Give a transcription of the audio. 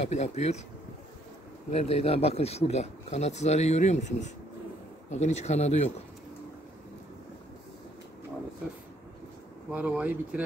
Yapıyor. Neredeydi? Bakın şurada. Kanatsız arıyı görüyor musunuz? Bakın hiç kanadı yok. Maalesef varroayı bitiren.